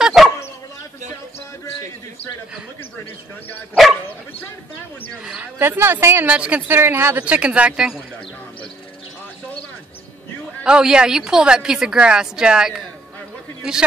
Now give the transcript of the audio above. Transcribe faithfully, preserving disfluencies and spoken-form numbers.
We're live from South Padre, and dude, straight up, I'm looking for a new stunt guy for the show. I've been trying to find one here on the island. That's not saying much considering how the chicken's acting. Uh, so hold on. You Oh yeah, you pull that piece of grass, Jack. Yeah. All right, what can you, You show